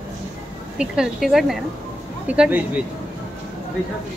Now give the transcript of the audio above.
तिखट तिखट नाही ना? तिखट नाही. व्हेज.